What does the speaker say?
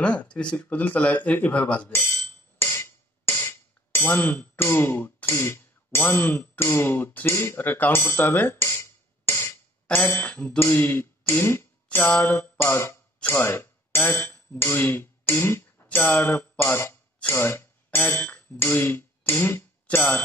হ্যাঁ, 3 6 4 দিলে তাহলে এইভাবে বাজবে। 1 2 3 1 2 3, এটা কাউন্ট করতে হবে। 1 2 3 4 5 6, 1 2 3 4 5 6, 1 2 3 4।